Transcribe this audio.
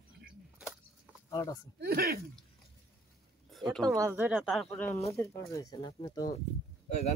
এত মাছ ধরে তারপরে নদীর পাড় রয়েছেন আপনি তো।